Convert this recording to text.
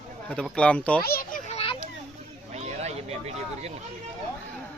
হয়তো বা ক্লান্ত।